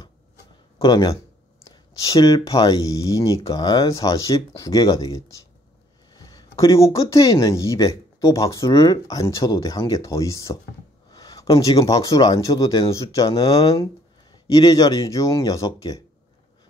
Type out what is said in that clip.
그러면 7파이 2니까 49개가 되겠지. 그리고 끝에 있는 200 또 박수를 안 쳐도 돼. 한 개 더 있어. 그럼 지금 박수를 안 쳐도 되는 숫자는 1의 자리 중 6개.